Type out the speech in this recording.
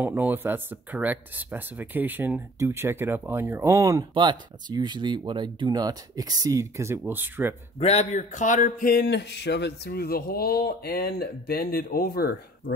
Don't know if that's the correct specification. Do check it up on your own, but that's usually what I do not exceed because it will strip. Grab your cotter pin, shove it through the hole, and bend it over.